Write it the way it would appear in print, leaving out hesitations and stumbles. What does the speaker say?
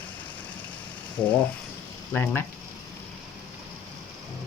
โห แรงนะ